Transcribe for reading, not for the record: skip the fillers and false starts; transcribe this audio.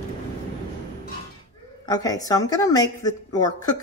Okay, so I'm gonna make the, or cook